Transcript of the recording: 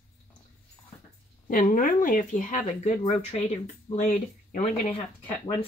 Now normally if you have a good rotator blade, you're only going to have to cut one